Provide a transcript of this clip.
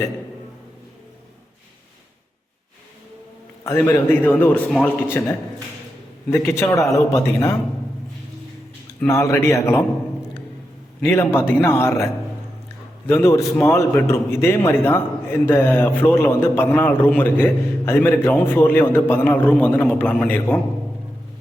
அதே மாதிரி வந்து இது வந்து ஒரு ஸ்மால் கிச்சனு. இந்த கிச்சனோட அளவு பார்த்தீங்கன்னா 4 அடி அகலம், நீளம் பார்த்தீங்கன்னா 6.5. இது வந்து ஒரு ஸ்மால் பெட்ரூம். இதே மாதிரி தான் இந்த ஃப்ளோரில் வந்து 14 ரூம் இருக்குது. அதேமாதிரி கிரவுண்ட் ஃப்ளோர்லேயே வந்து 14 ரூம் வந்து நம்ம பிளான் பண்ணியிருக்கோம்.